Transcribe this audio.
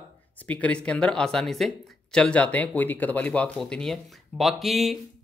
Speaker इसके अंदर आसानी से चल जाते हैं, कोई दिक्कत वाली बात होती नहीं है। बाकी।